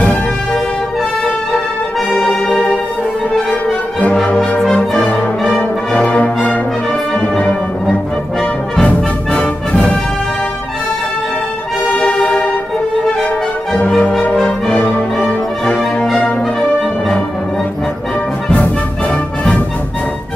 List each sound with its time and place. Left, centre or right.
1.5 s music: centre
4.6 s music: centre
5.9 s music: left
6.9 s brass instrument: centre
8.8 s music: centre
12.0 s music: centre
13.7 s brass instrument: centre
15.1 s music: centre
18.5 s music: left